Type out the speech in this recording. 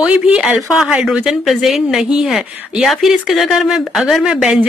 कोई भी alpha hydrogen present नहीं है। या फिर इसके जगह अगर मैं बेंजीन।